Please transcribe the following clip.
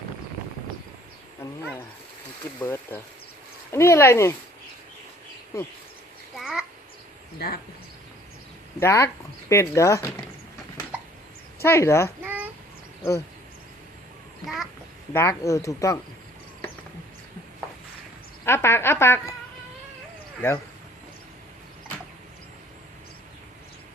อันนี้อะไร Angry Bird เหรอ อันนี้อะไรนี่ Duck. Duck เป็ดเหรอ ใช่เหรอ เออ Duck เออ ถูกต้อง อ้าปากอ้าปาก เดี๋ยว